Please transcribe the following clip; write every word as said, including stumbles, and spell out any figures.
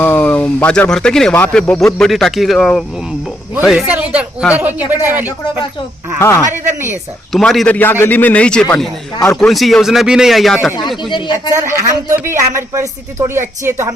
बाजार भरता है कि नहीं, वहाँ पे ब- बहुत बड़ी टाकी अ, है। सर, उधर उधर होगी बड़े वाली। हाँ, हाँ। हमारे इधर नहीं है सर। तुम्हारी इधर यहाँ गली में नहीं चाहिए पानी और कौन सी योजना भी नहीं है यहाँ तक। सर, हम तो भी हमारी परिस्थिति थोड़ी अच्छी है तो हम।